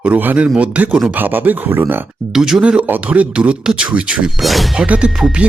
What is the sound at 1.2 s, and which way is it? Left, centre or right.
Speech, right.